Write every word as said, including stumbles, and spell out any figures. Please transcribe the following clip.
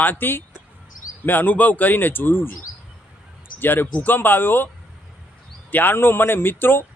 ભાંતિ મેં અનુભવ કરીને જોયું છે. જ્યારે ભૂકંપ આવ્યો ત્યારનો મને મિત્રો.